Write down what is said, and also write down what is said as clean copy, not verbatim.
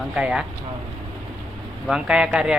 వంకాయ. వంకాయ కర్రీ.